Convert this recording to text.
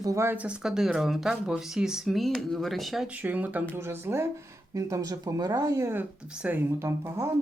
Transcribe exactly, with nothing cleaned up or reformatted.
Відбувається з Кадировим, так? Бо всі СМІ верещать, що йому там дуже зле, він там вже помирає, все йому там погано.